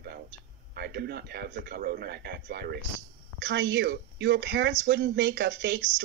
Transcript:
About. I do not have the coronavirus. Caillou, your parents wouldn't make up fake stories.